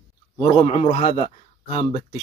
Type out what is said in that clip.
ورغم عمره هذا قام.